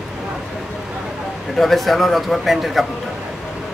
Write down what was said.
এটা হবে স্যালোয়ার অথবা প্যান্টের কাপড়টা।